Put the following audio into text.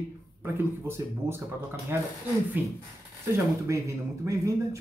Para aquilo que você busca, para a tua caminhada, enfim. Seja muito bem-vindo, muito bem-vinda.